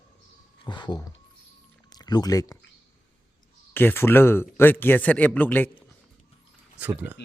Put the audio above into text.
โอ้โห ลูกเล็ก เกียร์ฟูลเลอร์ เอ้ย เกียร์ ZF ลูกเล็ก สุดนะ